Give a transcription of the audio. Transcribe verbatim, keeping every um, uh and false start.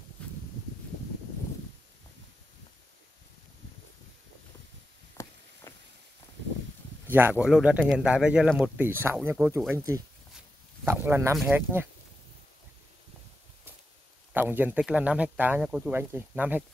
Giá của lô đất hiện tại bây giờ là một tỷ sáu nha cô chú anh chị. Tổng là năm héc nha. Tổng diện tích là năm hecta nha cô chú anh chị, năm hecta.